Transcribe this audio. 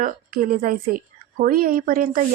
केले जायचे. होळी येईपर्यंत.